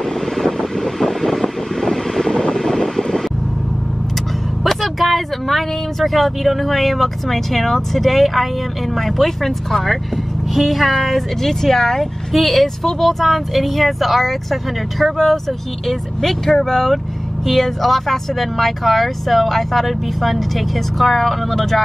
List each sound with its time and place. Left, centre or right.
0.5 s vehicle: centre
1.9 s vehicle: centre
4.6 s speech: centre
15.9 s speech: centre